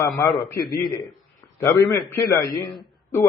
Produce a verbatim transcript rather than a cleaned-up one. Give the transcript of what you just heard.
မှာတော့ဖြစ်သေးတယ်။ဒါပေမဲ့ဖြစ်လာရင်သူ